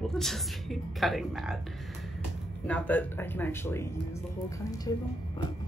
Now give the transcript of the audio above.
To just be cutting mat. Not that I can actually use the whole cutting table, but.